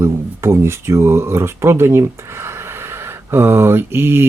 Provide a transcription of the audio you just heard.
Повністю розпродані. І